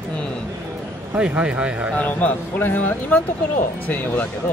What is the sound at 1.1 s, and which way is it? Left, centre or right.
Speech, right.